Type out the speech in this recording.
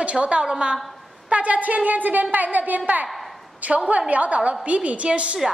求到了吗？大家天天这边拜那边拜，穷困潦倒了比比皆是啊。